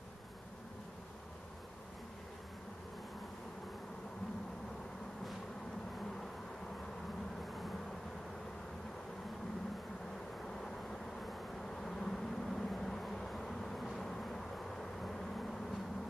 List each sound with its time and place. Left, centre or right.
10.4 s vehicle: centre